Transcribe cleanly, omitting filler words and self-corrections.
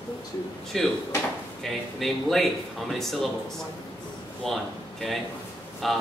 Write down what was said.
Two. Two. Okay. The name Leif, how many syllables? One. One. Okay.